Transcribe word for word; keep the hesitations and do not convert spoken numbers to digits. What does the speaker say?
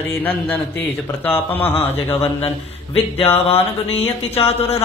नंदन तेज प्रताप महाजगवंदन, विद्यावान गुणी अति चातुर।